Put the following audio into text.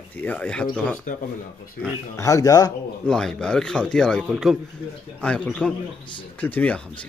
يحطوها هكذا. الله يبارك خاوتي، راه يقول لكم 350.